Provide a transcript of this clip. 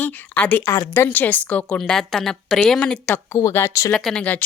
అది అర్థం చేసుకోకుండా తన ప్రేమని తక్కువగా చులకనగా.